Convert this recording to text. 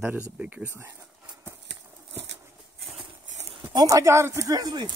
That is a big grizzly. Oh my God, it's a grizzly!